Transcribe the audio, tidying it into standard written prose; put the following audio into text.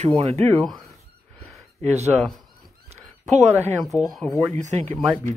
You want to do is pull out a handful of what you think it might be.